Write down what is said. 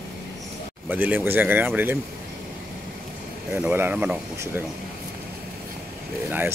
Madilim kasi ang kanina, madilim. Ayun, wala naman oh. Shooting oh. Inayos.